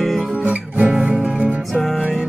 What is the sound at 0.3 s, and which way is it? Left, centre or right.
Music, right.